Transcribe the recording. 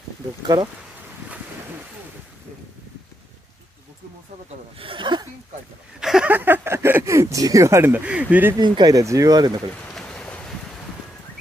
どっから？僕も定かじゃなくてフィリピン海から。需要あるんだ。フィリピン海では需要あるんだ、これ。